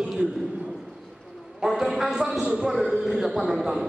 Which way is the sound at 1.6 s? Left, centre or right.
Centre.